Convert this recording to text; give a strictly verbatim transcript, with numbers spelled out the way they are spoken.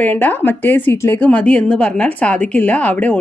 വേണ്ട, മറ്റേ സീറ്റിലേക്ക് മതി എന്ന് പറഞ്ഞാൽ സാധിക്കില്ല. അവിടെ.